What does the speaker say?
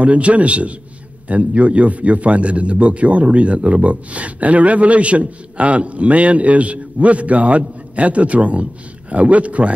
In Genesis. And you'll find that in the book. You ought to read that little book. And in Revelation, man is with God at the throne, with Christ.